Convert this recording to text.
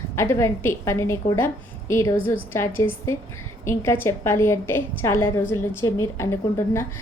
అటువంటి పనిని కూడా ఈరోజు స్టార్ట్ చేస్తే, ఇంకా చెప్పాలి అంటే చాలా రోజుల నుంచి మీరు అనుకుంటున్న